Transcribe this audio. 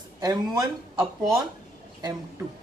M1 upon M2.